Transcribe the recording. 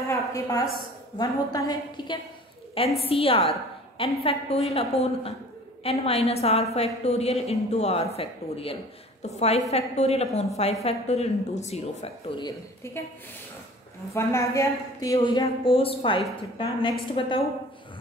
है आपके पास 1 होता है, ठीक है। NCR n factorial upon n minus r factorial into r factorial, तो 5 factorial upon 5 factorial into 0 factorial, ठीक है। 1 आ गया, तो ये हो गया कोस 5 थीटा। नेक्स्ट बताओ।